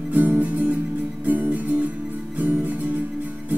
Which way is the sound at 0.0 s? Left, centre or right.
Right.